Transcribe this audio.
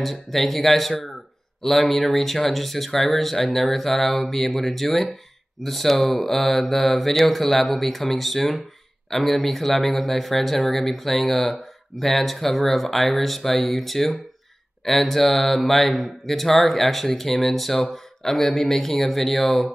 Thank you guys for allowing me to reach 100 subscribers. I never thought I would be able to do it. So the video collab will be coming soon. I'm going to be collabing with my friends and we're going to be playing a band cover of Iris by U2. And my guitar actually came in, so I'm going to be making a video.